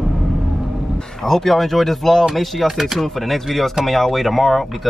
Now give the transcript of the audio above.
I hope y'all enjoyed this vlog. Make sure y'all stay tuned for the next video that's coming y'all way tomorrow, because